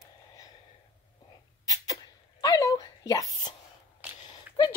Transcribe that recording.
Arlo, yes. Good.